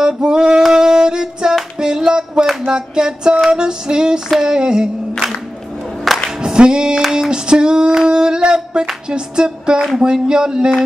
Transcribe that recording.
Would it be like? Well, I can't honestly say. Things to left bridges to burn when you're living.